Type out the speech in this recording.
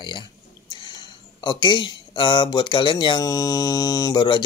Ya. Oke, buat kalian yang baru aja.